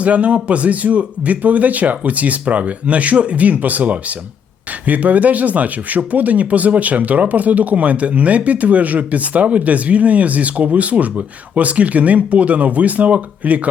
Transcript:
Розглянемо позицію відповідача у цій справі, на що він посилався. Відповідач зазначив, що подані позивачем до рапорту документи не підтверджують підстави для звільнення з військової служби, оскільки ним подано висновок лікарні.